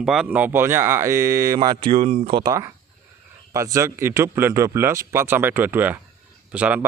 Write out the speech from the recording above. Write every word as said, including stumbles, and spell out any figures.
Nopolnya A E Madiun Kota. Pajak hidup bulan dua belas, plat sampai dua puluh dua. Besaran.